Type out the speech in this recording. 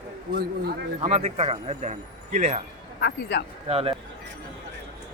আমার দিক তাকান, এই দেখেন কি লেখা। পাকিজা। তাহলে।